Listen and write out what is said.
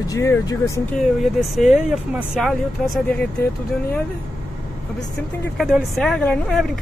Eu digo assim que eu ia descer, ia fumaciar ali, o troço ia derreter, tudo, eu nem ia ver. Então, você sempre tem que ficar de olho. Serra, galera, não é brincadeira.